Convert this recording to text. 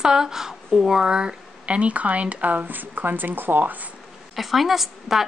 Or any kind of cleansing cloth. I find that